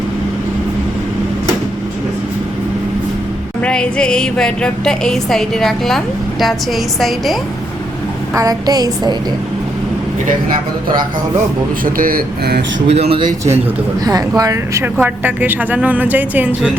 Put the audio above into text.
আমরা এই যে এই ওয়ার্ড্রপটা এই সাইডে রাখলাম, এটা আছে এই সাইডে আর একটা এই সাইডে। এটা এখানে আপাতত রাখা হলো, ভবিষ্যতে সুবিধা অনুযায়ী চেঞ্জ হতে পারে। হ্যাঁ, ঘরটাকে সাজানো অনুযায়ী চেঞ্জ হতে।